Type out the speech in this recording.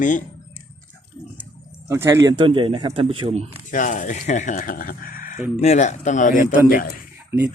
นี้ ต้องใช้เหรียญต้นใหญ่นะครับท่านผู้ชม ใช่ ต้น นี่แหละต้องเอาเหรียญต้นใหญ่ อันนี้